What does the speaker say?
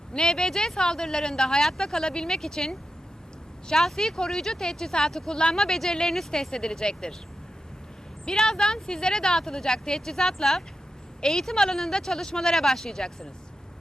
NBC saldırılarında hayatta kalabilmek için şahsi koruyucu teçhizatı kullanma becerileriniz test edilecektir. Birazdan sizlere dağıtılacak teçhizatla eğitim alanında çalışmalara başlayacaksınız.